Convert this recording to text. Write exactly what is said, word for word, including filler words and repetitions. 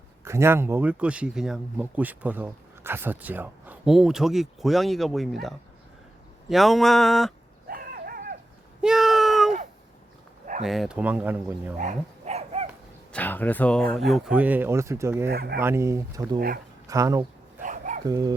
그냥 먹을 것이 그냥 먹고 싶어서 갔었지요. 오, 저기 고양이가 보입니다. 야옹아, 야옹. 네, 도망가는군요. 자, 그래서 이 교회 어렸을 적에 많이 저도 간혹 그.